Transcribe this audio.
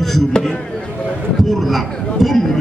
Journée pour la.